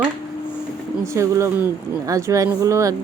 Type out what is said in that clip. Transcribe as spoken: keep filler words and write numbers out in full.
সেগুলো আজওয়াইনগুলো।